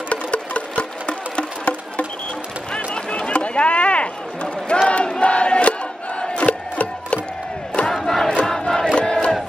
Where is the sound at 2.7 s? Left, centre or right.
Left.